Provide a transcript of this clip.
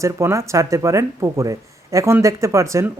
পোনা ছাড়তে পারেন পুকুরে। এখন দেখতে পাচ্ছেন।